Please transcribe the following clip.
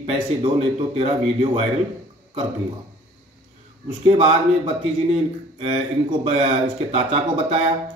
पैसे दो नहीं तो तेरा वीडियो वायरल कर दूंगा। उसके बाद में बत्ती जी ने इनको इसके चाचा को बताया।